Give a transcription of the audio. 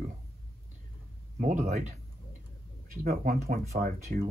Moldavite, which is about 1.52,